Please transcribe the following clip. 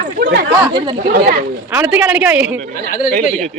அவனை தூக்கி நிக்க வை.